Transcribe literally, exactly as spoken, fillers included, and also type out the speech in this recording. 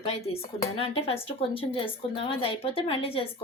తీసుకున్నాను. అంటే ఫస్ట్ కొంచెం చేసుకుందాం, అది అయిపోతే మళ్ళీ చేసుకో.